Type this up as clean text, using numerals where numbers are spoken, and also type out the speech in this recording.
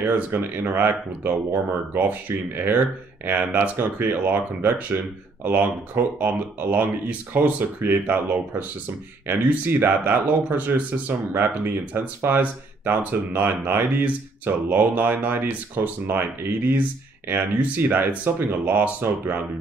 Air is going to interact with the warmer Gulf Stream air, and that's going to create a lot of convection along the East Coast to create that low pressure system. And you see that that low pressure system rapidly intensifies down to the 990s, to low 990s, close to 980s. And you see that it's dumping a lot of snow throughout New